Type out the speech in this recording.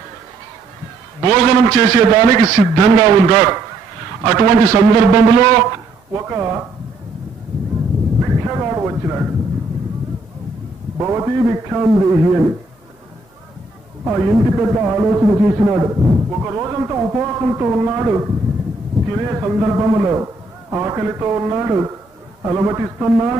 భోజనం చేసేదానికి సిద్ధంగా ఉన్నాడు. అటువంటి సందర్భంలో ఒక భిక్షగాడు వచ్చినాడు. భవతీ భిక్షాం దేహి అని. ఆ ఇంటి పెద్ద ఆలోచన చేసినాడు. ఒక రోజంతా ఉపవాసంతో ఉన్నాడు. తినే సందర్భంలో ఆకలితో ఉన్నాడు, అలమటిస్తున్నాడు.